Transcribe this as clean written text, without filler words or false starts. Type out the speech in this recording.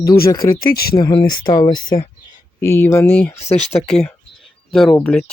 Дуже критичного не сталося, і вони все ж таки дороблять.